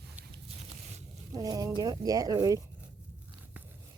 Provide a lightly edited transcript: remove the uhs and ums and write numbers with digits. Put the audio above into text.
แมลงเยอะแยะเลย